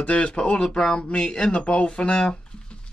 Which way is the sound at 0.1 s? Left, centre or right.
Left.